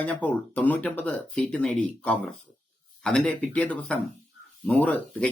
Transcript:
കഴിഞ്ഞപ്പോൾ 99 സീറ്റ് നേടി കോൺഗ്രസ്. അതിന്റെ പിറ്റേ ദിവസം 100.